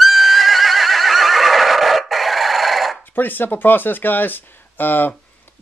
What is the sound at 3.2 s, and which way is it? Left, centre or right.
Speech, left.